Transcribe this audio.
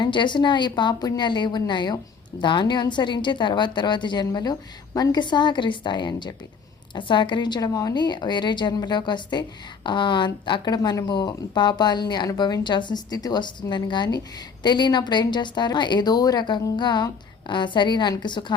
మనం చేసిన ఈ పాపుణ్యాలు ఏమున్నాయో దాన్ని అనుసరించి తర్వాత తర్వాత జన్మలు మనకి సహకరిస్తాయి అని చెప్పి. సహకరించడం అవని వేరే జన్మలోకి వస్తే అక్కడ మనము పాపాలని అనుభవించాల్సిన స్థితి వస్తుందని కానీ తెలియనప్పుడు ఏం చేస్తారు, ఏదో రకంగా శరీరానికి సుఖాన్ని.